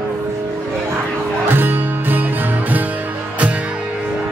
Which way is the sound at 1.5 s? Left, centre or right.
Right.